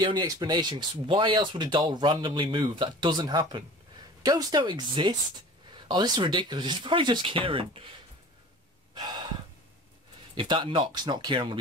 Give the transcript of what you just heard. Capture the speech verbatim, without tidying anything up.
The only explanation, 'cause why else would a doll randomly move? That doesn't happen. Ghosts don't exist. Oh, this is ridiculous. It's probably just Kieran. If that knocks not Kieran, I'm gonna be